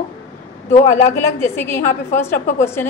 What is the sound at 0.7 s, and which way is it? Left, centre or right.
Speech, left.